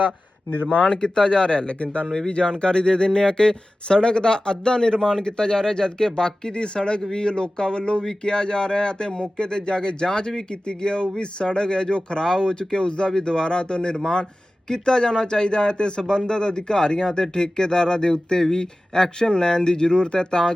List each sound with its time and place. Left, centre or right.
0.7 s speech: left
0.9 s speech: left
1.8 s speech: left
2.0 s speech: left